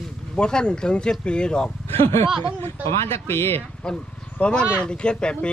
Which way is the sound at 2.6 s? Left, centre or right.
Left.